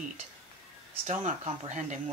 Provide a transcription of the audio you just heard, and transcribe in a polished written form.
Still not comprehending.